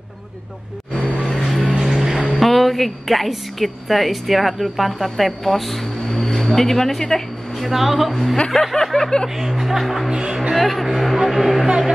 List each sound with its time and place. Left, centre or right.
1.3 s music: centre
1.8 s music: centre
2.3 s music: centre
3.5 s speech: centre
7.0 s a sound: centre
7.7 s speech: centre
8.1 s a sound: centre
9.6 s speech: centre
10.1 s speech: right
10.5 s speech: centre